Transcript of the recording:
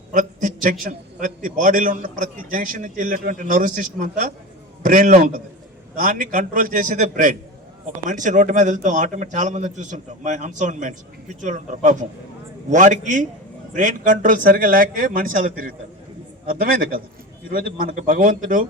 ప్రతి జంక్షన్, ప్రతి బాడీలో ఉన్న ప్రతి జంక్షన్ నుంచి వెళ్ళేటువంటి నర్వస్ సిస్టమ్ అంతా బ్రెయిన్లో ఉంటుంది. దాన్ని కంట్రోల్ చేసేదే బ్రెయిన్. ఒక మనిషి రోడ్డు మీద వెళ్తాం, ఆటోమేటిక్ చాలా మంది చూస్తుంటాం, అన్సౌండ్ మైండ్స్, పిచ్చోళ్ళు ఉంటారు పాపం. వాడికి బ్రెయిన్ కంట్రోల్ సరిగా లేకే మనిషి అలా తిరుగుతాడు. అర్థమైంది కదా? ఈరోజు మనకు భగవంతుడు.